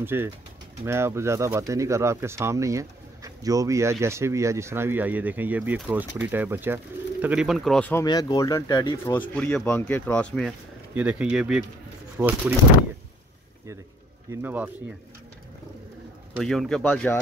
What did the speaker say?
से मैं अब ज़्यादा बातें नहीं कर रहा, आपके सामने ही है जो भी है, जैसे भी है, जिस तरह भी है। ये देखें, ये भी एक फिरोजपुरी टाइप बच्चा है, तकरीबन क्रॉसों में है, गोल्डन टैडी फिरोजपुरी है, बंक के क्रॉस में है। ये देखें, ये भी एक फिरोजपुरी बच्ची है। ये देखें, इनमें वापसी है, तो ये उनके पास जा।